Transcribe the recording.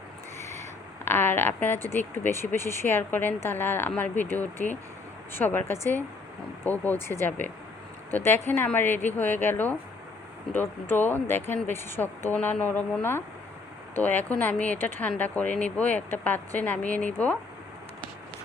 আর আপনারা যদি একটু বেশি বেশি শেয়ার করেন তাহলে আমার ভিডিওটি সবার কাছে পৌঁছে যাবে। তো দেখেন আমার রেডি হয়ে গেল ডো. দেখেন বেশি শক্তও না, নরমও না। তো এখন আমি এটা ঠান্ডা করে নিব, একটা পাত্রে নামিয়ে নিব।